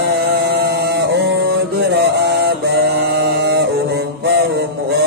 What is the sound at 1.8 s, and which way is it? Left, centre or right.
Mantra, right.